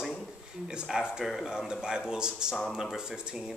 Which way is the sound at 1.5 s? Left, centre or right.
Centre.